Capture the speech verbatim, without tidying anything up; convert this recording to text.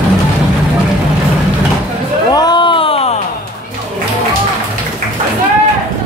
와!